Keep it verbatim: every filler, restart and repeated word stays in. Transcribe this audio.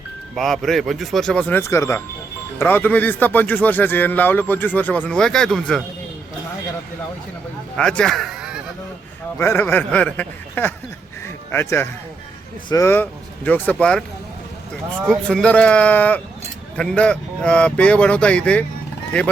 बाप रे, पंचवीस वर्षापासून हेच करता राव तुम्ही. दिसता पंचवीस वर्षाचे आणि लावलं पंचवीस वर्षापासून. वय काय तुमचं? पण माझ्या घरातले लावायचे ना पाहिजे. अच्छा, बरं बरं बरं अच्छा. स जोक्स पार्ट, खूप सुंदर अ, थंड अ, पेय बनवता इथे हे.